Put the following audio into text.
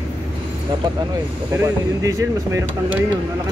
Dapat ano eh, pababa din. Pero yung diesel, mas mahirap tanggalin yun. Malaki.